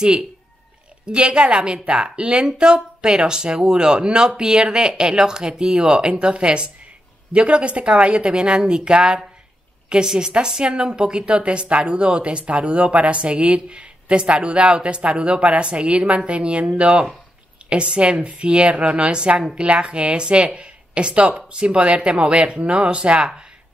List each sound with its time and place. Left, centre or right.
1.0 s speech: right